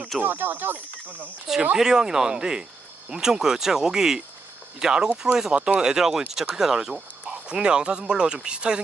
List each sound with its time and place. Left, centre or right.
0.2 s speech: right
1.8 s speech: centre
5.5 s speech: right
5.8 s speech: centre
7.2 s speech: right